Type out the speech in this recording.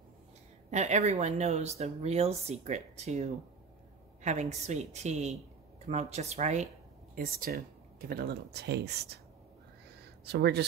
Now everyone knows the real secret to having sweet tea come out just right is to give it a little taste. So we're just